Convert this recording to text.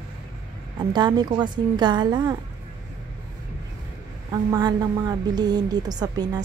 Ang dami ko kasing gala. Ang mahal ng mga bilihin dito sa Pinas.